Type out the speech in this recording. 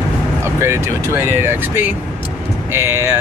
Upgraded to a 288 XP, and